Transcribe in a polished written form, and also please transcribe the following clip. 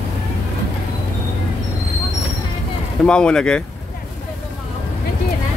មកមួយណាគេ?